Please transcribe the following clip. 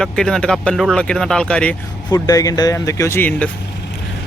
ഒക്കെ ഇരുന്നിട്ട്, കപ്പലിന്റെ ഉള്ളിലൊക്കെ ഇരുന്നിട്ട് ആൾക്കാർ ഫുഡ് കഴിക്കുന്നുണ്ട്, എന്തൊക്കെയോ ചെയ്യുന്നുണ്ട്.